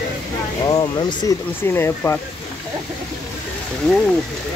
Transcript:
Oh, I'm seeing a pot. Woo.